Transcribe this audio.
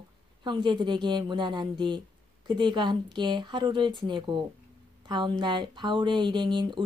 형제들에게 문안한 뒤 그들과 함께 하루를 지내고 다음 날 바울의 일행인.